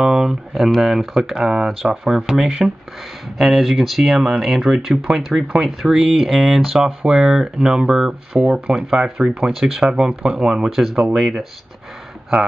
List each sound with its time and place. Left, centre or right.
0.0 s speech: centre
8.3 s speech: right
8.7 s speech: centre
9.6 s speech: centre